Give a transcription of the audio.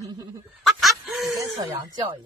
你跟小羊叫一。